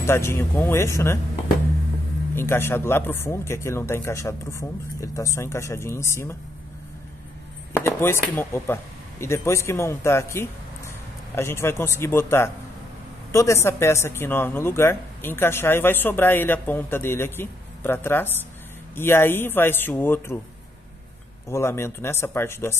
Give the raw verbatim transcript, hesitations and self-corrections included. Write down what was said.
Montadinho com o eixo, né? Encaixado lá pro fundo, que aqui ele não tá encaixado pro fundo, ele tá só encaixadinho em cima. E depois que opa, e depois que montar aqui, a gente vai conseguir botar toda essa peça aqui no, no lugar, encaixar, e vai sobrar ele a ponta dele aqui para trás. E aí vai-se o outro rolamento nessa parte do